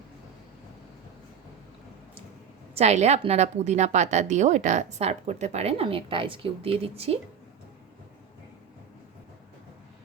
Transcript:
চাইলে আপনারা পুদিনা পাতা দিয়েও এটা সার্ভ করতে পারেন। আমি একটা আইস কিউব দিয়ে দিচ্ছি।